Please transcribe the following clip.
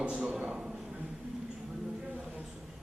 Dobra.